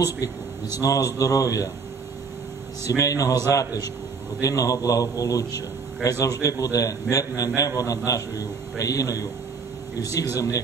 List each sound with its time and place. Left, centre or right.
0.7 s a man's voice: left
3.0 s a man's voice: left
4.4 s a man's voice: left
6.0 s a man's voice: left
6.4 s a man's voice: left
10.3 s a man's voice: left